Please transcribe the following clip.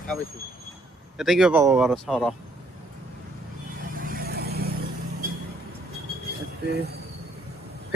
দেখা পাইছোঁ। ইয়াতে কিবা পাব পাৰোঁ, চাওঁ ৰ। ইয়াতে।